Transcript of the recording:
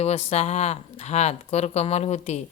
व सहा हात करकमल होते.